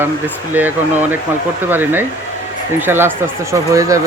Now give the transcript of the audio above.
Display এখনও অনেক মাল করতে পারি নাই, ইনশাল্লাহ আস্তে আস্তে সব হয়ে যাবে।